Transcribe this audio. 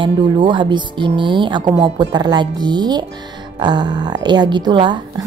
Dulu habis ini aku mau putar lagi, ya gitulah.